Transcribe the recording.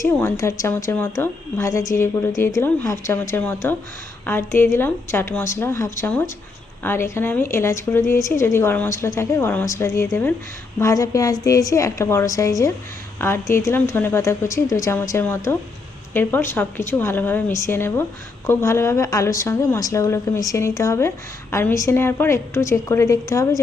1/3 চামচের মতো। ভাজা জিরে গুঁড়ো দিয়ে দিলাম হাফ চামচের মতো। আর দিয়ে দিলাম চাট মশলা হাফ চামচ। আর এখানে আমি এলাচ গুঁড়ো দিয়েছি, যদি গরম মশলা থাকে গরম মশলা দিয়ে দেবেন। ভাজা পেঁয়াজ দিয়েছি একটা বড় সাইজের। আর দিয়ে দিলাম ধনে পাতা কুচি 2 চামচের মতো। এরপর সব কিছু ভালোভাবে মিশিয়ে নেব। খুব ভালোভাবে আলুর সঙ্গে মশলাগুলোকে মিশিয়ে নিতে হবে। আর মিশিয়ে নেওয়ার পর একটু চেক করে দেখতে হবে যে।